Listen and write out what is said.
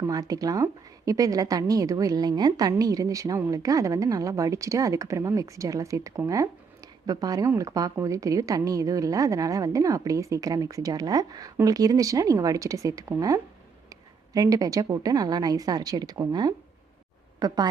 மாற்றிக்கலாம். இப்போ இதில் தண்ணி எதுவும் இல்லைங்க. தண்ணி இருந்துச்சுன்னா உங்களுக்கு அதை வந்து நல்லா வடிச்சிட்டு அதுக்கப்புறமா மிக்ஸி ஜாரில் சேர்த்துக்கோங்க. இப்போ பாருங்கள், உங்களுக்கு பார்க்கும்போதே தெரியும் தண்ணி எதுவும் இல்லை. அதனால் வந்து நான் அப்படியே சேர்க்குறேன் மிக்ஸி ஜாரில். உங்களுக்கு இருந்துச்சுன்னா நீங்கள் வடிச்சிட்டு சேர்த்துக்கோங்க. 2 பேட்சாக போட்டு நல்லா நைஸாக அரைச்சி எடுத்துக்கோங்க. இப்போ.